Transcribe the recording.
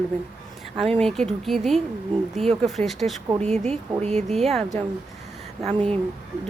আমি মেয়েকে ঢুকিয়ে দিই, দিয়ে ওকে ফ্রেশ ট্রেশ করিয়ে দিই, করিয়ে দিয়ে আর আমি।